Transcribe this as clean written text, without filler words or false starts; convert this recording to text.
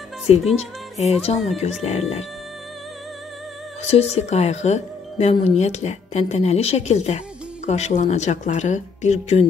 Sevinc, həyəcanla gözləyirlər. Xüsusi qayğı, məmnuniyyətlə, təntənəli şəkildə qarşılanacaqları bir gündür.